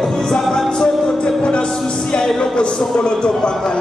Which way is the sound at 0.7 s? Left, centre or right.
Left.